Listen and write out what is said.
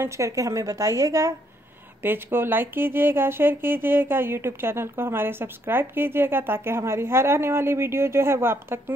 Comments करके हमें बताइएगा। पेज को लाइक कीजिएगा, शेयर कीजिएगा, यूट्यूब चैनल को हमारे सब्सक्राइब कीजिएगा ताकि हमारी हर आने वाली वीडियो जो है वो आप तक।